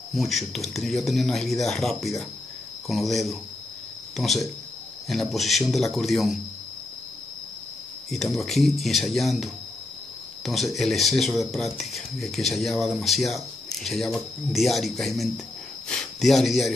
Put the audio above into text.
Mucho. Entonces, yo tenía una agilidad rápida con los dedos. Entonces, en la posición del acordeón, y estando aquí y ensayando. Entonces, el exceso de práctica, el que ensayaba demasiado, ensayaba diario casi, diario, diario.